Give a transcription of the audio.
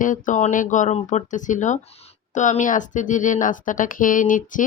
তো অনেক গরম পড়তেছিল, তো আমি আস্তে ধীরে নাস্তাটা খেয়ে নিচ্ছি।